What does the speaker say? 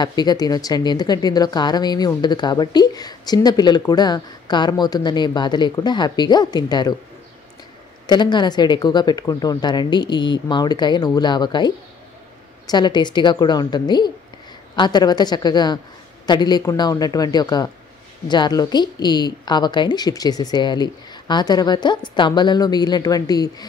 హ్యాపీగా తినొచ్చండి. ఎందుకంటే ఇందులో కారం ఏమీ ఉండదు కాబట్టి చిన్న పిల్లలు కూడా కారం అవుతుందనే బాధ లేకుండా హ్యాపీగా తింటారు. తెలంగాణ సైడ్ ఎక్కువగా పెట్టుకుంటూ ఉంటారండి ఈ మామిడికాయ నువ్వుల ఆవకాయ. చాలా టేస్టీగా కూడా ఉంటుంది. ఆ తర్వాత చక్కగా తడి లేకుండా ఉన్నటువంటి ఒక జార్లోకి ఈ ఆవకాయని షిఫ్ట్ చేసేసేయాలి. ఆ తర్వాత స్తంభాలలో మిగిలినటువంటి